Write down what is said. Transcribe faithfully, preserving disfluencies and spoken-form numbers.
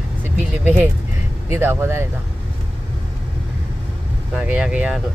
စပီလီမေဒီတော့ဖော်တယ်လား မာကရကရ။